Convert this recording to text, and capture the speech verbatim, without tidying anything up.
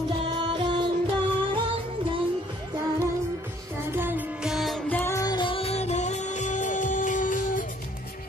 哒当哒当当哒当哒当哒哒哒。